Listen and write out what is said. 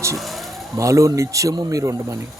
మాలో నిత్యము మీరు ఉండమని.